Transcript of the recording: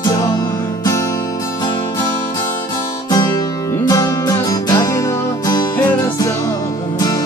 Door. Knock, knock, knocking on heaven's door.